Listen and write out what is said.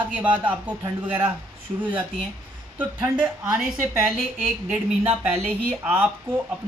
के बाद आपको ठंड वगैरह शुरू हो जाती है। तो ठंड आने से पहले 1-1.5 महीना पहले ही आपको अपने।